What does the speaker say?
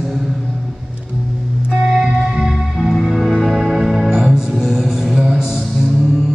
I was left lost in.